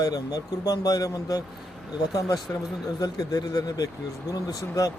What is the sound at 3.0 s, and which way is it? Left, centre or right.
Speech, left.